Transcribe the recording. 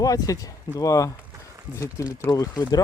22 10-літрових ведра.